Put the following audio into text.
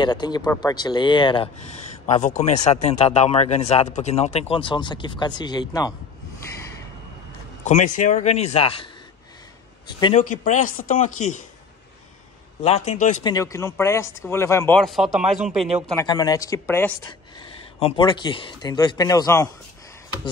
Tem que pôr partilheira. Mas vou começar a tentar dar uma organizada, porque não tem condição disso aqui ficar desse jeito, não. Comecei a organizar. Os pneus que prestam estão aqui. Lá tem dois pneus que não prestam, que eu vou levar embora. Falta mais um pneu que tá na caminhonete que presta. Vamos por aqui. Tem dois pneuzão.